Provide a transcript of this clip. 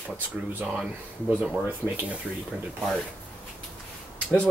Put screws on. It wasn't worth making a 3D printed part. This